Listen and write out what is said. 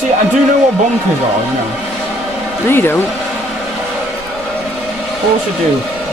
See, I do know what bunkers are, you know. No, you don't. Of course I do.